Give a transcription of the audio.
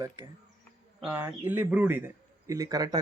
ಇಲ್ಲಿ ಬ್ರೂಡ್ ಇದೆ, ಇಲ್ಲಿ ಕರೆಕ್ಟಾಗಿ.